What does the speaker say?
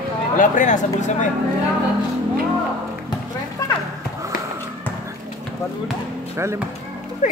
Wala pre, nasa bulsa mo eh. Kaya lima.